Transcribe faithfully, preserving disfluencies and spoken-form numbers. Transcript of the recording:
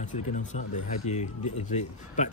Again on Saturday. How do you, is it back